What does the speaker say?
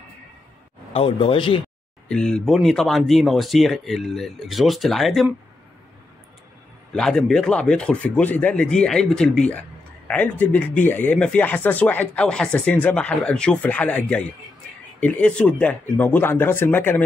أو البواجي. البني طبعا دي مواسير ال exhaust العادم. العادم بيطلع بيدخل في الجزء ده اللي دي علبة البيئة. علبة البيئة يا اما فيها حساس واحد أو حساسين زي ما هنبقى نشوف في الحلقة الجاية. الأسود ده الموجود عند راس المكنه.